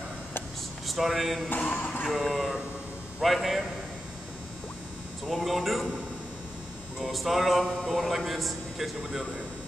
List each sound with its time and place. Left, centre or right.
0.8 s speech: centre
1.6 s speech: left
2.0 s a man's voice: centre
5.2 s a man's voice: centre
7.0 s a man's voice: centre